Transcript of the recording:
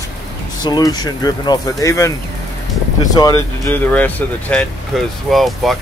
solution dripping off it. Even decided to do the rest of the tent because, well, fuck.